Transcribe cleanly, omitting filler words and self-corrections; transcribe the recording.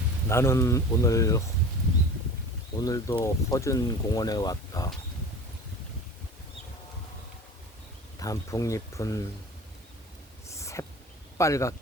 나는 오늘도 허준공원에 왔다. 단풍잎은 새빨갛게.